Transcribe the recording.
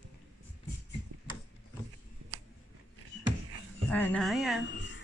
Anaya.